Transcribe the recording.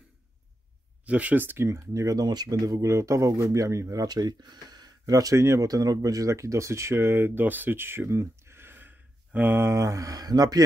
Ze wszystkim. Nie wiadomo, czy będę w ogóle rotował gołębiami. Raczej nie, bo ten rok będzie taki dosyć napięty.